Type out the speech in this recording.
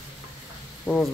Unos